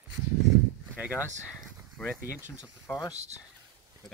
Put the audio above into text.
Okay guys, we're at the entrance of the forest. We're